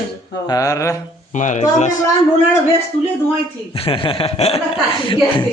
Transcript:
અરે મારે તો અમે ગ્લાસ. ઉનાળો વેસ્ટ લીધું અહીંથી. કાચી ગયા.